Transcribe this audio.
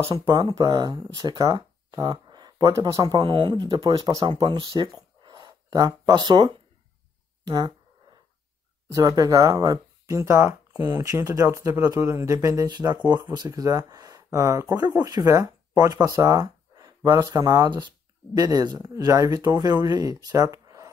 Passa um pano para secar, tá? Pode passar um pano úmido, depois passar um pano seco, tá? Passou, né? Você vai pegar, vai pintar com tinta de alta temperatura, independente da cor que você quiser. Qualquer cor que tiver, pode passar várias camadas, beleza. Já evitou o ferrugem aí, certo?